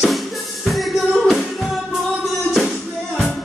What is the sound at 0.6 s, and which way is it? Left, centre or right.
Music, centre.